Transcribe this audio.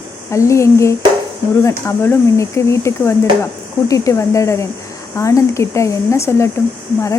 அல்லி எங்கே? முருகன்: அவளும் இன்னிக்கு வீட்டுக்கு வந்துடுவா. கூட்டிட்டு வந்தடறேன். ஆனந்த் கிட்ட என்ன சொல்லட்டும்?